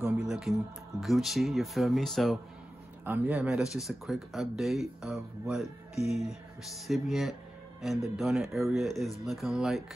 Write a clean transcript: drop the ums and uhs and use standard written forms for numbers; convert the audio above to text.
Gonna be looking Gucci, you feel me? So yeah, man, that's just a quick update of what the recipient and the donor area is looking like.